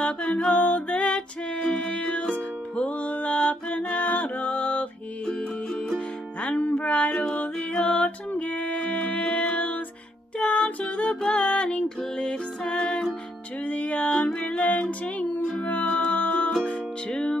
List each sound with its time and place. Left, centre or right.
0.0 s music: left
5.2 s music: centre
7.5 s music: centre
7.9 s music: left
17.1 s music: centre